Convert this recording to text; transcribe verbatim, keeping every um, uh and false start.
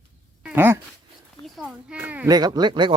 ฮะ สี่สองห้า เลขเลขเลข